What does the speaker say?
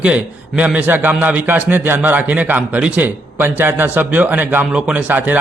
કે મેં હંમેશા ગામના વિકાસને ધ્યાનમાં રાખીને કામ કર્યું છે. પંચાયતના સભ્યો અને ગામ લોકોને સાથે.